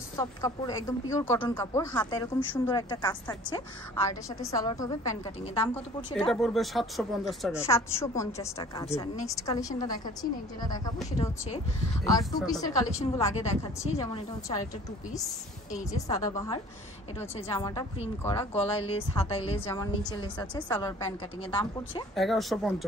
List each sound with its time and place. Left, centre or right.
0.1 s speech: centre
6.3 s speech: centre
15.9 s a woman's voice: centre
22.1 s speech: centre